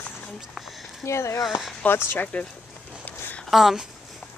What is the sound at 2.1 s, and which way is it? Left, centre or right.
Speech, left.